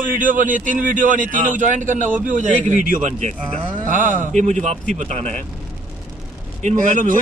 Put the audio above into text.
Video बनी, तीन video बनी, तीनों को ज्वाइंट करना वो भी हो जाएगा। एक वीडियो बन जाए सीधा। हाँ। ये मुझे वापसी बताना है, इन मोबाइलों में हो।